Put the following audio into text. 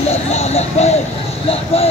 اللہ، لبیک، لبیک۔